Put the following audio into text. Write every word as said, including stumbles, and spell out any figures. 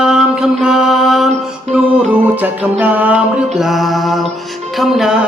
มคำนามหนูรู้จักคำนามหรือเปล่า คำนาม